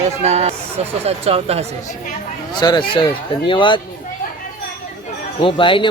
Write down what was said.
દિવસના 600-700 આવતા હશે. સરસ સરસ, ધન્યવાદ. હું ભાઈને.